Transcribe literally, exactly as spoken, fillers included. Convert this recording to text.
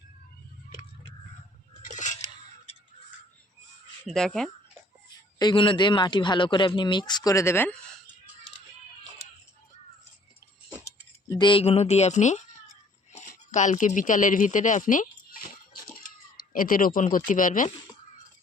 দেখেন, এইগুলো দিয়ে মাটি ভালো করে আপনি মিক্স করে দেবেন। দিয়ে এইগুলো দিয়ে আপনি কালকে বিকালের ভিতরে আপনি এতে রোপণ করতে পারবেন।